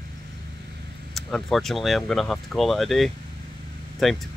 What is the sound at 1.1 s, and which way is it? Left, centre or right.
Speech, centre.